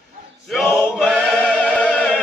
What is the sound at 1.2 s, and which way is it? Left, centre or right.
Music, centre.